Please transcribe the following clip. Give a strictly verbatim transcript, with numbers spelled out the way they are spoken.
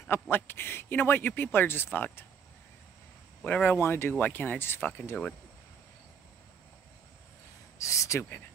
I'm like, you know what? You people are just fucked. Whatever I want to do, why can't I just fucking do it? Stupid.